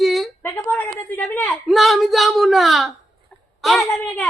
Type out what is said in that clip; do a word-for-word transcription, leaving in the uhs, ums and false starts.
ব্যাগে পড়ে গেছে, তুই যাবি না? না, আমি যাবো না। কে যাবি না কে?